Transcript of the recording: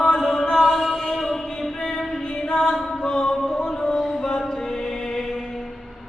বলো না, কেউ কি প্রেম বিনা কখনো বাঁচে?